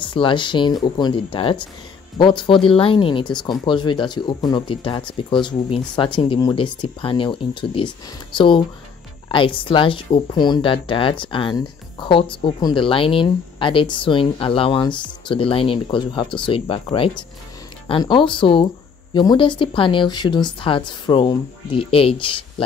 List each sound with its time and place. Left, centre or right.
0.0 s speech: centre